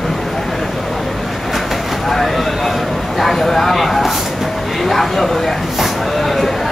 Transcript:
係，讚佢啱啊，要硬咗佢嘅。